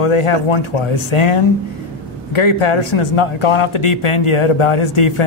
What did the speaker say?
They have won twice. And Gary Patterson has not gone off the deep end yet about his defense.